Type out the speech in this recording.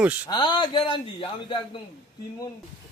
হ্যাঁ, গ্যারান্টি। আমি তো একদম 3 মণ।